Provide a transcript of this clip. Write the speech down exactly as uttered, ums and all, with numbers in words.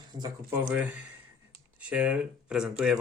Zakupowy się prezentuje.